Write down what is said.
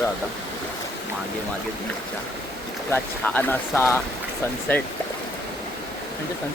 आता मागे मागे बीचच्या इतका छान असा सनसेट, म्हणजे.